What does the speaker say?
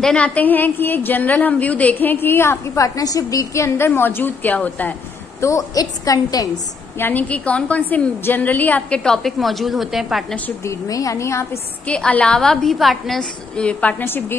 Then आते हैं कि एक जनरल हम व्यू देखें कि आपकी पार्टनरशिप डीड के अंदर मौजूद क्या होता है। तो it's contents, यानी कि कौन कौन से जनरली आपके टॉपिक मौजूद होते हैं पार्टनरशिप डीड में, यानी आप इसके अलावा भी पार्टनरशिप डीड।